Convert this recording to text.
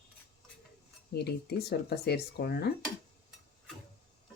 ಈ ರೀತಿ ಸ್ವಲ್ಪ ಸೇರಿಸ್ಕೊಳ್ಳೋಣ.